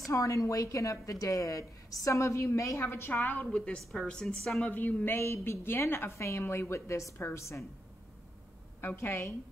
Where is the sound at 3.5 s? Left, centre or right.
Centre.